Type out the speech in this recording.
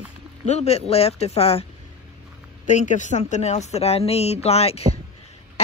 A little bit left if I think of something else that I need, like.